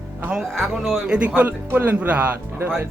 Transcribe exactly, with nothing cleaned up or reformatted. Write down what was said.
এখন এখন ওই এদিক কল- কল্যাণপুরে হাট এটা। হয়।